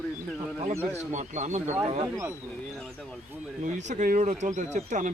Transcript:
తల బిరుసు మాటలు అన్నం పెడతావా? నువ్వు ఇసుక ఏడో తోలుతా చెప్తే అన్నం.